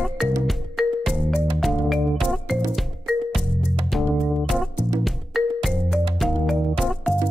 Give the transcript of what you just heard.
(no speech)